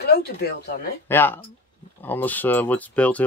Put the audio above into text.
Klote beeld dan, hè? Ja, anders wordt het beeld heel.